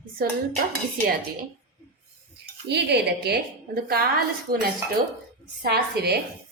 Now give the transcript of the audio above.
ಸ್ವಲ್ಪ ಬಿಸಿಯಾಗಲಿ. ಈಗ ಇದಕ್ಕೆ ಒಂದು ಕಾಲು ಸ್ಪೂನಷ್ಟು ಸಾಸಿವೆ.